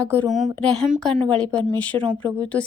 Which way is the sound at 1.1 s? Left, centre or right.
Centre.